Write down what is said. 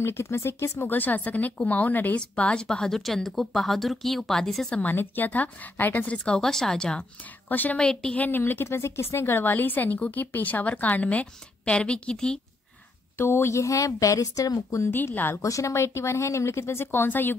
निम्नलिखित में से किस मुगल शासक ने कुमाऊं नरेश बाज बहादुर चंद को बहादुर की उपाधि से सम्मानित किया था? राइट आंसर इसका होगा शाहजहां। क्वेश्चन नंबर 80 है, निम्नलिखित में से किसने गढ़वाली सैनिकों की पेशावर कांड में पैरवी की थी? तो यह है barrister Mukundi Lal. Question number 81 है, निम्नलिखित में से कौन सा युग